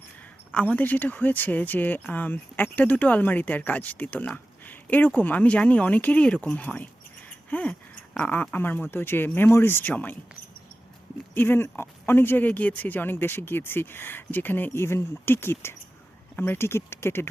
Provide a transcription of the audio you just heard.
আমাদের যেটা হয়েছে যে একটা দুটো আলমারিতে আর কাজ দিত না। এরকম আমি জানি অনেকেরই এরকম হয়, হ্যাঁ, আমার মতো যে মেমোরিজ জমাই। ইভেন অনেক জায়গায় গিয়েছি, যে অনেক দেশে গিয়েছি যেখানে ইভেন টিকিট, আমরা টিকিট কেটে।